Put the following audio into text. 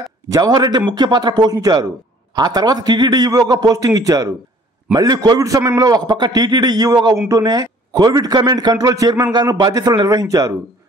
జవహర్ రెడ్డి ముఖ్య పాత్ర పోషించారు. ఆ తర్వాత టీటీడీ ఈవోగా పోస్టింగ్ ఇచ్చారు. మళ్లీ కోవిడ్ సమయంలో ఒక పక్క టీటీడీ ఈవోగా ఉంటూనే Covid command control chairman గాను బాధ్యతలు నిర్వహించారు.